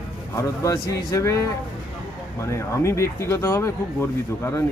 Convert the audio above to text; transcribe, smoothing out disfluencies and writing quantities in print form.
ভারতবাসী হিসেবে মানে আমি ব্যক্তিগতভাবে খুব গর্বিত, কারণ।